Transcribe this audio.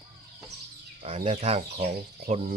แนวทางของคน